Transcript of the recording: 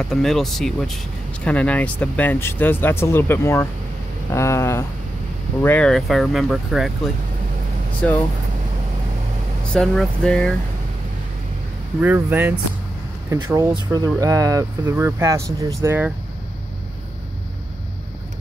The middle seat, which is kind of nice. The bench, that's a little bit more rare if I remember correctly. So sunroof there, rear vents, controls for the rear passengers there.